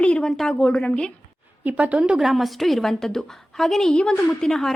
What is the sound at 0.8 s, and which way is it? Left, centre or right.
Speech, left.